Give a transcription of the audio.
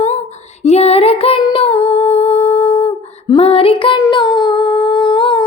ಯಾರ ಕಣ್ಣು ಮಾರಿ ಕಣ್ಣು.